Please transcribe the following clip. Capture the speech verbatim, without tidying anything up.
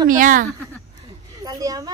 Mía.